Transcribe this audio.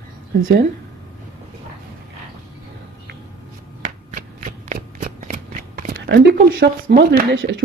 زين، عندكم شخص ما أدري ليش.